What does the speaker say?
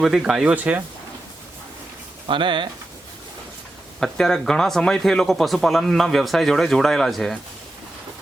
બધી ગાયો છે અને અત્યારે ઘણા સમયથી એ લોકો પશુપાલનના વ્યવસાય જોડે જોડાયેલા છે.